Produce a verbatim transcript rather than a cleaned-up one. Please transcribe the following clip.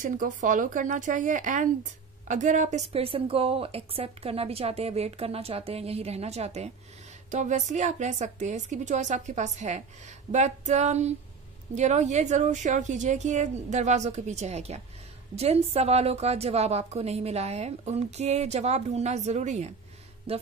को फॉलो करना चाहिए। एंड अगर आप इस पर्सन को एक्सेप्ट करना भी चाहते हैं, वेट करना चाहते हैं, यहीं रहना चाहते हैं, तो ऑब्वियसली आप रह सकते हैं, इसकी भी चॉइस आपके पास है। But you know ये जरूर श्योर कीजिए कि ये दरवाजों के पीछे है क्या। जिन सवालों का जवाब आपको नहीं मिला है उनके जवाब ढूंढना जरूरी है। द